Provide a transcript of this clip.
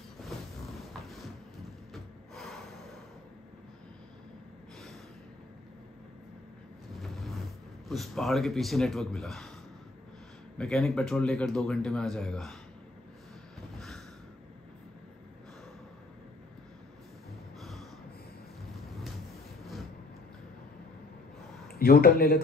उस पहाड़ के पीछे नेटवर्क मिला। मैकेनिक पेट्रोल लेकर 2 घंटे में आ जाएगा। यू टर्न ले लेता।